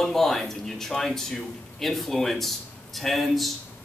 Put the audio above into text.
Mind and you're trying to influence tens,